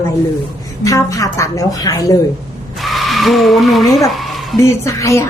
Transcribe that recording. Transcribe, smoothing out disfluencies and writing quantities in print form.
อะไรเลย ถ้าผ่าตัดแล้วหายเลย โหหนูนี่แบบดีใจอ่ะ